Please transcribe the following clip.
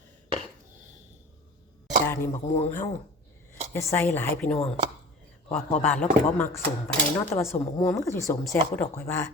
จ้านี่บักม่วงเฮา อย่าใส่หลายพี่น้อง เพราะว่าพ่อบ้านเราก็บ่มักส้มปานใดเนาะแต่ว่าส้มบักม่วงมันก็สิส้มแซ่บกว่าดอกข่อยว่า